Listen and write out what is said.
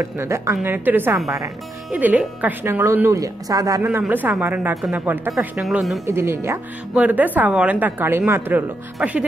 അങ്ങനത്തെ ഒരു സാമ്പാറാണ്. ഇതിൽ കഷ്ണങ്ങളൊന്നുമില്ല. സാധാരണ നമ്മൾ സാമ്പാർ ഉണ്ടാക്കുന്ന പോലത്തെ കഷ്ണങ്ങളൊന്നും ഇതിലില്ല. വെറുതെ സവാളയും തക്കാളിയും മാത്രമേ ഉള്ളൂ. പക്ഷെ.